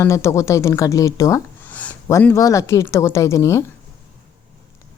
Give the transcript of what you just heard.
ನಾನು ತೊಗೋತಾ ಇದ್ದೀನಿ ಕಡಲೆ ಹಿಟ್ಟು. ಒಂದು ಬೌಲ್ ಅಕ್ಕಿ ಹಿಟ್ಟು ತೊಗೋತಾ ಇದ್ದೀನಿ.